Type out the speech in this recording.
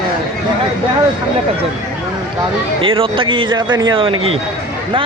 এই রথটা কি এই জায়গাতে নিয়ে যাবে নাকি? না।